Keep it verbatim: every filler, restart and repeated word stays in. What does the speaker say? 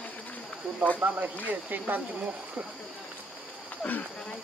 ជូនដល់ដល់ឲ្យហៀចេញតាមច្រមុះ។